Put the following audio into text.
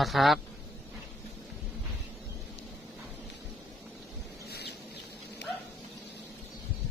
ครับ